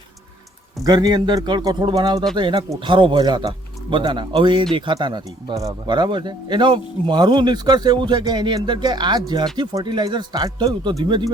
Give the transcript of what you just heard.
ઘરની અંદર કઠોળ બનાવતા તો એના કોઠારો ભર્યા હતા બધાના, હવે એ દેખાતા નથી. બરાબર છે. એનો મારું નિષ્કર્ષ એવું છે કે એની અંદર કે આ જ્યારથી ફર્ટિલાઇઝર સ્ટાર્ટ થયું તો ધીમે ધીમે.